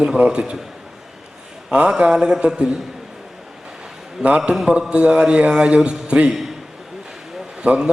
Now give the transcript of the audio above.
പ്രവർത്തിച്ചു. ആ കാലഘട്ടത്തിൽ നാട്ടിൻ പുറത്തുകാരിയായ ഒരു സ്ത്രീ സ്വന്തം